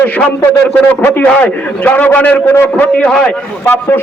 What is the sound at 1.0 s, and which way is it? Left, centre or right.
A man's voice, left.